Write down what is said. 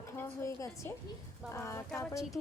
খাওয়া হয়ে গেছে। আর তারপরে একটু।